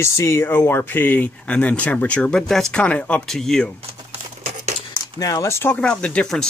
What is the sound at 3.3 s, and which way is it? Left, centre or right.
Speech, centre.